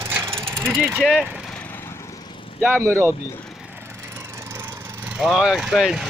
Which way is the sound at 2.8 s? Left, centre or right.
Right.